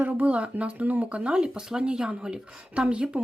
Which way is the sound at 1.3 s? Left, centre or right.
Centre.